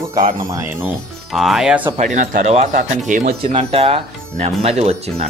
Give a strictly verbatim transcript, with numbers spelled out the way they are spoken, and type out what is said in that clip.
కారణమాయెను. ఆయాస పడిన తరువాత అతనికి ఏమొచ్చిందంట? నెమ్మది వచ్చిందంట.